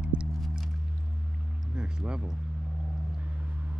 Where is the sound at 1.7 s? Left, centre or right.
Right.